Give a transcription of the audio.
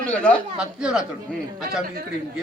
కదా. సత్యవ్రతుడు. అచ్చా, మీకు ఇక్కడ.